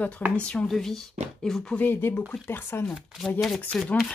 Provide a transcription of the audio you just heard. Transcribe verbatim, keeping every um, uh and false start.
Votre mission de vie et vous pouvez aider beaucoup de personnes, vous voyez, avec ce don.